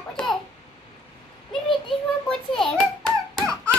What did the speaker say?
Maybe this one putih.